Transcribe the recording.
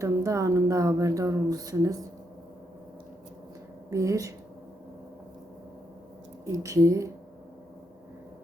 Anında haberdar olursunuz. 1 2.